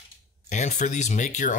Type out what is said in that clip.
And for these make your